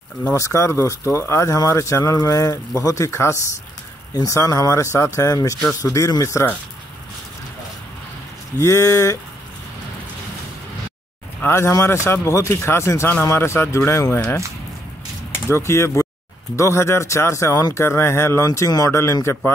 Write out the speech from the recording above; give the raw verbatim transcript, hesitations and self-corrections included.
नमस्कार दोस्तों, आज हमारे चैनल में बहुत ही खास इंसान हमारे साथ है, मिस्टर सुधीर मिश्रा। ये आज हमारे साथ बहुत ही खास इंसान हमारे साथ जुड़े हुए हैं, जो कि ये दो हज़ार चार से ऑन कर रहे हैं। लॉन्चिंग मॉडल इनके पास।